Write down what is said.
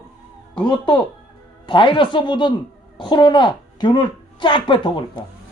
그것도 바이러스 묻은 코로나 균을 쫙 뱉어버릴 거야.